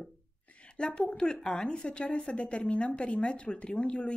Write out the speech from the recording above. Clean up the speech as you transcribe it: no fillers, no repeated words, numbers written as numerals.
La punctul A ni se cere să determinăm perimetrul triunghiului.